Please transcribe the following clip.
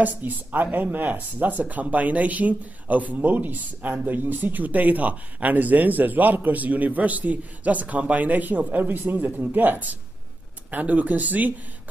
SDIS IMS, that's a combination of MODIS and the in situ data, and then the Rutgers University, that's a combination of everything they can get. And we can see